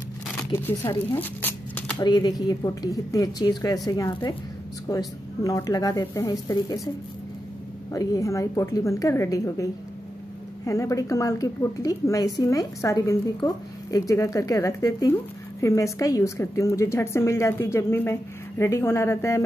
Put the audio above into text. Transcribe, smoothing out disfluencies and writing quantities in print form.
कितनी सारी है। और ये देखिए ये पोटली कितनी अच्छी है, इसको ऐसे यहाँ पे इसको नॉट लगा देते हैं इस तरीके से, और ये हमारी पोटली बनकर रेडी हो गई है ना। बड़ी कमाल की पोटली। मैं इसी में सारी बिंदी को एक जगह करके रख देती हूँ, फिर मैं इसका यूज़ करती हूँ। मुझे झट से मिल जाती है जब भी मैं रेडी होना रहता है।